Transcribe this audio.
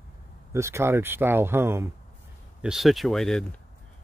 This cottage style home is situated